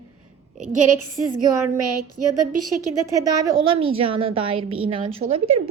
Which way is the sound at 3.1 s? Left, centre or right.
Centre.